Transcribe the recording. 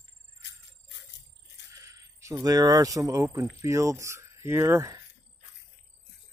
So there are some open fields here.